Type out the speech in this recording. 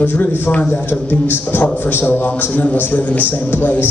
It was really fun after being apart for so long, because none of us live in the same place.